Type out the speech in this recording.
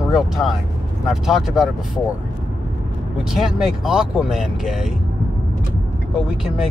Real time, and I've talked about it before. We can't make Aquaman gay, but we can make